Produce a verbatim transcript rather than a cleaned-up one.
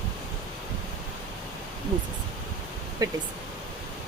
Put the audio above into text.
మూసేసి పెట్టేసి.